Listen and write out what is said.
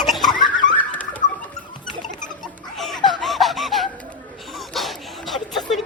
아, 미쳤어.